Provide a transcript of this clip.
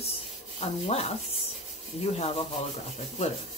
Unless you have a holographic glitter.